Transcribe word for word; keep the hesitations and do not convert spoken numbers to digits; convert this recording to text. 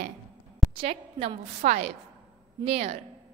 Check number five, near.